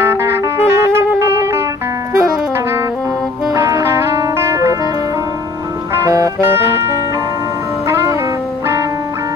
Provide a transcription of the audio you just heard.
(no speech)